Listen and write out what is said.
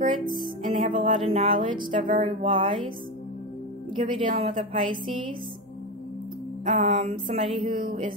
And they have a lot of knowledge. They're very wise. You could be dealing with a Pisces. Somebody who is